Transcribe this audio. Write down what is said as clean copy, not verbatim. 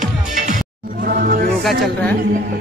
योगा चल रहा है।